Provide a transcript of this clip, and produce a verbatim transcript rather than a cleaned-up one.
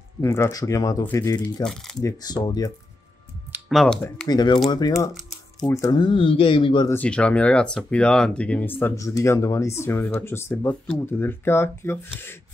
Un braccio chiamato Federica di Exodia. Ma vabbè, quindi abbiamo come prima ultra. Mm, che mi guarda, sì, c'è la mia ragazza qui davanti che mi sta giudicando malissimo, ti faccio queste battute del cacchio.